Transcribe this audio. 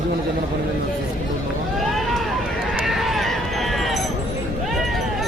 మనకి ఏమైనా పని చేసుకుంటున్నాము.